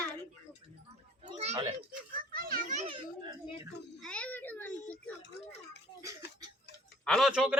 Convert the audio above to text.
હાલે. હાલો છોકરા.